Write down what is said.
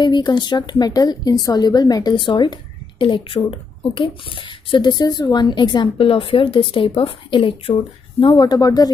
We construct metal insoluble metal salt electrode. Okay, so this is one example of your this type of electrode. Now what about the